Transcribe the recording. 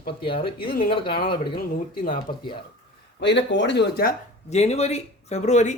36. ഇത് നിങ്ങൾ കാണാതെ പഠിക്കണം, 146. അപ്പോൾ ഇതിന്റെ കോഡ് ചോദിച്ചാൽ ജനുവരി, ഫെബ്രുവരി.